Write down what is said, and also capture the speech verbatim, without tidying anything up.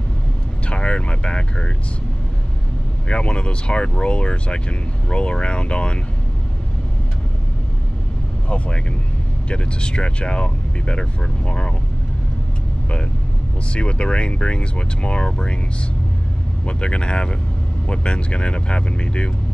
I'm tired, my back hurts. I got one of those hard rollers I can roll around on. Hopefully I can get it to stretch out and be better for tomorrow. But we'll see what the rain brings, what tomorrow brings, what they're gonna have, what Ben's gonna end up having me do.